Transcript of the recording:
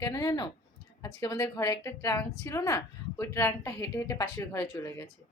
কেন জানো? আজকে আমাদের ঘরে একটা ট্রাঙ্ক ছিল না, ওই ট্রাঙ্কটা হেঁটে হেঁটে পাশের ঘরে চলে গেছে।